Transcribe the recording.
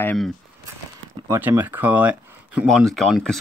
What do you call it? One's gone because